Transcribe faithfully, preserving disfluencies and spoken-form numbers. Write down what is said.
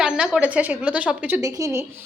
রান্না করেছে সেগুলো তো সব কিছু দেখিনি।